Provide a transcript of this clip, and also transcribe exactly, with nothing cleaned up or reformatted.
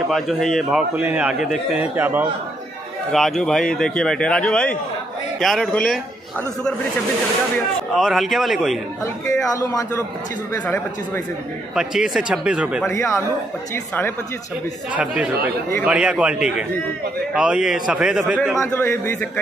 के पास जो है ये भाव खुले हैं, आगे देखते हैं क्या भाव। राजू भाई देखिए बैठे। राजू भाई क्या रेट खुले? आलू शुगर फ्री छब्बीस का बिका भैया। और हल्के वाले कोई है? हल्के आलू मान चलो पच्चीस रुपये, साढ़े पच्चीस रुपये से बिके। पच्चीस से छब्बीस रुपये। बढ़िया आलू पच्चीस, साढ़े पच्चीस, छब्बीस। छब्बीस रुपये बढ़िया क्वालिटी के। और ये सफ़ेद सफ़ेद मान चलो ये बीस।